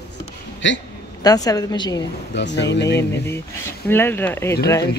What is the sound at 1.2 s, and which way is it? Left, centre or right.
Speech, centre.